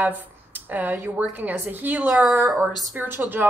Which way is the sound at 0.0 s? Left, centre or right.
Right.